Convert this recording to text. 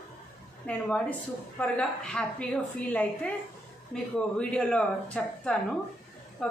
నేను వాడి సూపర్గా హ్యాపీగా ఫీల్ అయితే మీకు వీడియోలో చెప్తాను.